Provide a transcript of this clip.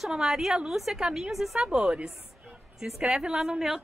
Chama Maria Lúcia Caminhos e Sabores. Se inscreve lá no meu.